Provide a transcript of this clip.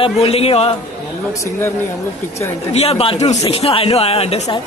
बोल देंगे और हम लोग सिंगर नहीं, हम लोग picture. We are bathroom singer. I know, I understand.